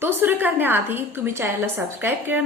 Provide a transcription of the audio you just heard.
तो सुरू करण्याआधी तुम्ही चॅनलला सबस्क्राईब केलं.